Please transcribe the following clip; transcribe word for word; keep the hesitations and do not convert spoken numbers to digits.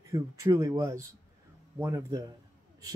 Who truly was one of the